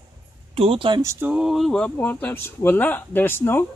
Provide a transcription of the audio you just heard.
2 times 2, 4 times, wala. There's no.